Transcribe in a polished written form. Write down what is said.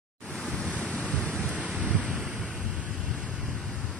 (no speech)